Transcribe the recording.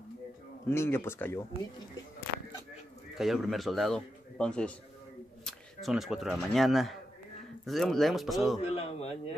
Ninja pues cayó. Cayó el primer soldado. Entonces, son las 4 de la mañana. La hemos pasado. De la mañana.